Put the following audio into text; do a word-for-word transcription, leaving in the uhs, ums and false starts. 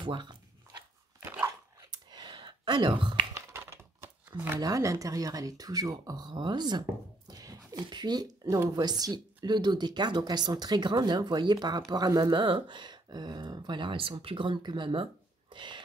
Voir. Alors, voilà, l'intérieur, elle est toujours rose. Et puis, donc voici le dos des cartes. Donc, elles sont très grandes, hein, vous voyez, par rapport à ma main. Hein. Euh, voilà, elles sont plus grandes que ma main.